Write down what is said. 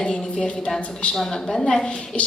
Egyéni férfi táncok is vannak benne, és